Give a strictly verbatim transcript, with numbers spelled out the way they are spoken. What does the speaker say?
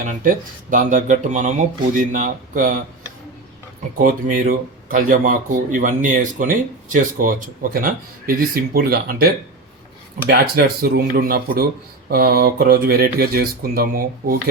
అంటే దాని తగ్గట్టు మనము పుదీనా, కొత్తిమీర, కళ్యమాకు ఇవన్నీ వేసుకొని చేసుకోవచ్చు, ఓకేనా? ఇది సింపుల్గా అంటే బ్యాచిలర్స్ రూమ్లు ఉన్నప్పుడు ఒకరోజు వెరైటీగా చేసుకుందాము ఊకే.